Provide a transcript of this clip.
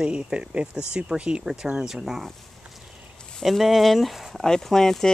See if the superheat returns or not. And then I planted